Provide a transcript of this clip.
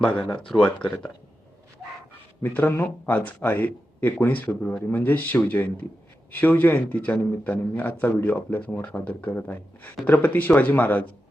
भागाला सुरुवात करत आहे. मित्रांनो, आज आहे 19 फेब्रुवारी म्हणजे शिवजयंती. शिवजयंतीच्या निमित्ताने मी आजचा व्हिडिओ आपल्यासमोर सादर करत आहे. छत्रपती शिवाजी महाराज.